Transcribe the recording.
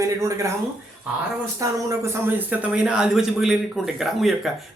గ్రహము, ఆరవ స్థానమునకు సమస్థితమైన ఆధిపత్యము కలిగినటువంటి గ్రహము యొక్క